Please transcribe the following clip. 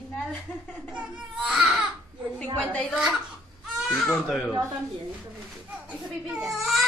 Nada. 52. 52. Yo también, hizo pipí. Hizo pipí ya.